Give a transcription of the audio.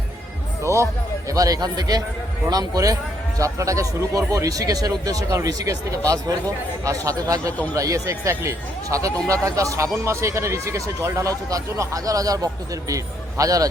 তো এবার এখান থেকে প্রণাম করে যাত্রাটাকে শুরু করব ঋষিকেশের উদ্দেশ্যে, কারণ ঋষিকেশ থেকে বাস ধরবো। আর সাথে থাকবে তোমরা, ইয়েস এক্স্যাক্টলি, সাথে তোমরা থাকবে। আর শ্রাবণ মাসে এখানে ঋষিকেশে জল ঢালা হচ্ছে, তার জন্য হাজার হাজার ভক্তদের ভিড়, হাজার হাজার।